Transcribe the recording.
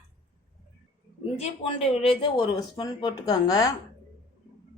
இஞ்சி பூண்டு விழுது ஒரு ஸ்பூன் போட்டுக்கோங்க.